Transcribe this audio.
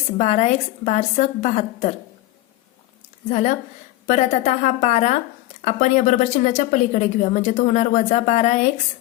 12 x, 12 सक 72 झालं. परत आता हा 12 आपण या बरोबर चिन्हाच्या पलीकडे घेऊया, म्हणजे तो होणार वजा 12 एक्स.